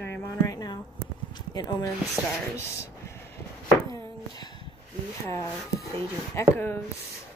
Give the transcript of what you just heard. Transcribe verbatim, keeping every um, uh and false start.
I am on right now in Omen of the Stars. And we have Fading Echoes.